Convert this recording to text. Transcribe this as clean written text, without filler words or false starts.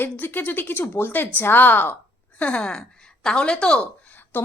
দিকে যদি কিছু বলতে যাও, তাহলে তো।